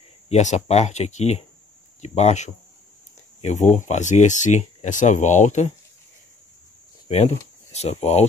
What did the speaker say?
E essa parte aqui de baixo, eu vou fazer essa volta, tá vendo? Essa volta.